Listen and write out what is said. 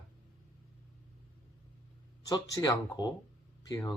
젖지 않고 피는.